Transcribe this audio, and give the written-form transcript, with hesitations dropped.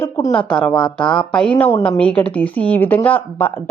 ఏరుకున్న తర్వాత పైన ఉన్న మీగడ తీసి ఈ విధంగా.